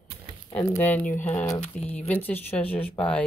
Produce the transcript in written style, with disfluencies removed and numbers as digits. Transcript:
And then you have the Vintage Treasures by